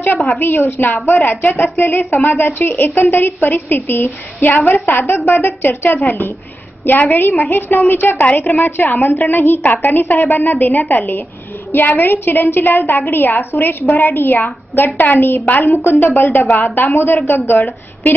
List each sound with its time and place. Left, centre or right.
0.4 s a woman's voice: left
15.4 s a woman's voice: left
15.8 s a woman's voice: left